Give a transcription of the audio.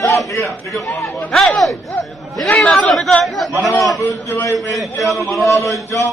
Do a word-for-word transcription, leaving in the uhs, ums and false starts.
మనం అభివృద్ధి వైపు ఏం చేయాలో మనం ఆలోచించాం.